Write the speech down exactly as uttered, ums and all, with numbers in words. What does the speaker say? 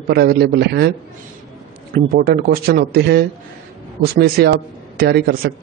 पर अवेलेबल हैं। Important question होते हैं, उसमें से आप तैयारी कर सकते।